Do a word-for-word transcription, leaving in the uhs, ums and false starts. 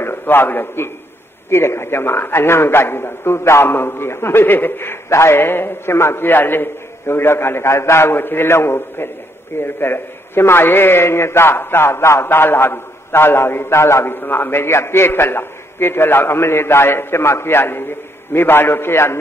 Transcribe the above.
လို့သွားပြီးတော့ကြည့်ကြည့်တဲ့ခါကျမှ အနံ့ကကြည့်တော့ သူသားမောင်ကြည့် မလေးသားရဲ့ ရှင်မဖြစ်ရလေဆိုပြီးတော့ ခါတခါ သားကိုခြေလုံးကိုဖက်တယ် ဖက်ဖက် ရှင်မရဲ့ညသားသားသားသားလာပြီ သားလာပြီ သားလာပြီဆိုမှ အမေကြီးကပြေးထွက်လာ ပြေးထွက်လာ အမလေးသားရဲ့ ရှင်မဖြစ်ရလေ မိဘလိုဖြစ်ရ။